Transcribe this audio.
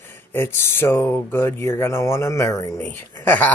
It's so good you're going to want to marry me.